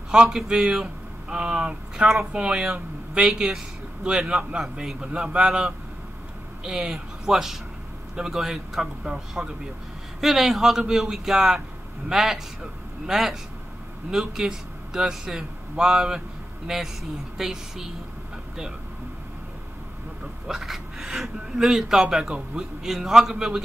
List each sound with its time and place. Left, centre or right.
0.1 s a man's voice: centre
20.4 s speech: centre